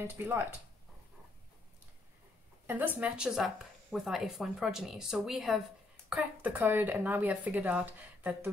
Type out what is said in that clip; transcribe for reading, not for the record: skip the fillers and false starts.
To be light. And this matches up with our F1 progeny. So we have cracked the code, and now we have figured out that the